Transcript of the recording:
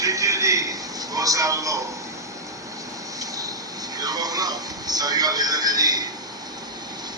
TTD గోశాలలో నిర్వహణ సరిగా లేదనేది.